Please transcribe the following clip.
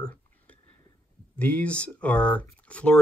These are Florida.